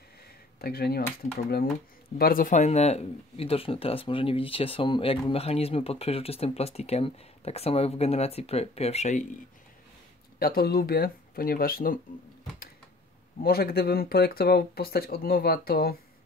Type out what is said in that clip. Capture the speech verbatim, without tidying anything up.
Także nie mam z tym problemu. Bardzo fajne, widoczne teraz może nie widzicie, są jakby mechanizmy pod przeźroczystym plastikiem, tak samo jak w generacji pierwszej. Ja to lubię, ponieważ no, może gdybym projektował postać od nowa, to.